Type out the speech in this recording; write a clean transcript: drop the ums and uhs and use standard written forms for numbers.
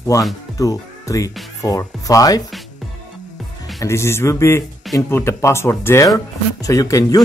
12345, and this is will be input the password there, so you can use.